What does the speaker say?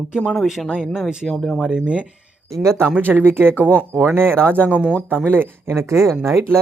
முக்கியமான விஷயம்னா என்ன விஷயம் அப்படின்ற மாதிரியுமே இங்கே தமிழ் செல்வி கேட்கவும் உடனே ராஜாங்கமும் தமிழ் எனக்கு நைட்டில்.